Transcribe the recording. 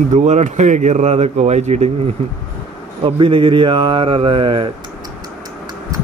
दोबारा उठा के गिर रहा देखो भाई, चीटिंग अब भी नहीं गिरी यार। अरे।